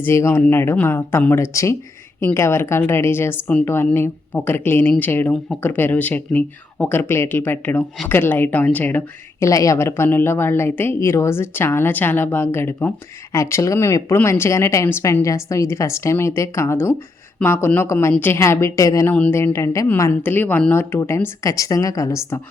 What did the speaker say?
బిజీగా ఉన్నాడు మా తమ్ముడు వచ్చి. ఇంకెవరికాళ్ళు రెడీ చేసుకుంటూ అన్నీ, ఒకరు క్లీనింగ్ చేయడం, ఒకరు పెరుగు చట్నీ, ఒకరు ప్లేట్లు పెట్టడం, ఒకరు లైట్ ఆన్ చేయడం, ఇలా ఎవరి పనుల్లో వాళ్ళైతే ఈరోజు చాలా చాలా బాగా గడిపాం. యాక్చువల్గా మేము ఎప్పుడు మంచిగానే టైం స్పెండ్ చేస్తాం, ఇది ఫస్ట్ టైం అయితే కాదు. మాకున్న ఒక మంచి హ్యాబిట్ ఏదైనా ఉంది ఏంటంటే monthly 1 or 2 times ఖచ్చితంగా కలుస్తాం.